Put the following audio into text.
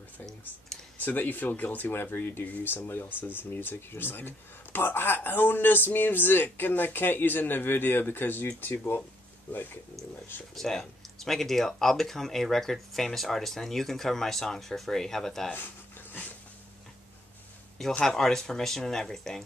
Things. So that you feel guilty whenever you do use somebody else's music. You're just like, but I own this music and I can't use it in the video because YouTube won't like it and they might shut me down. Let's make a deal. I'll become a record famous artist and then you can cover my songs for free. How about that? You'll have artist permission and everything.